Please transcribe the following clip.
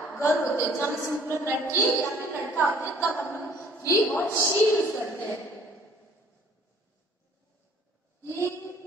Girl होते हैं, जहाँ सिंगुलर लड़की या फिर लड़का होते हैं, तब हम लोग ही और she use करते हैं। He.